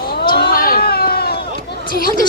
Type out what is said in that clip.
정말 제 현재.